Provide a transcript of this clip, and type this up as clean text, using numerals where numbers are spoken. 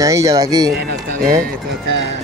Ahí ya de aquí. Bueno, está bien, esto está.